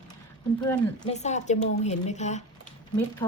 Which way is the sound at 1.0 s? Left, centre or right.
Left.